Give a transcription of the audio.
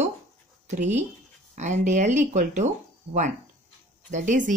3 and L equal to 1. That is